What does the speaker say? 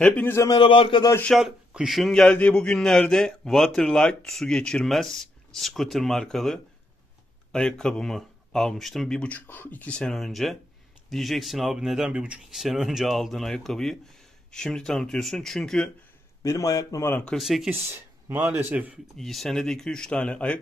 Hepinize merhaba arkadaşlar. Kışın geldiği bu günlerde Waterlite su geçirmez scooter markalı ayakkabımı almıştım 1,5-2 sene önce. Diyeceksin abi neden 1,5-2 sene önce aldığın ayakkabıyı şimdi tanıtıyorsun? Çünkü benim ayak numaram 48. Maalesef senede 2-3 tane ayak